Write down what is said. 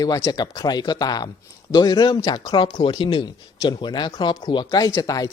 ว่าจะกับใครก็ตาม โดยเริ่มจากครอบครัวที่ 1 จนหัวหน้าครอบครัวใกล้จะตาย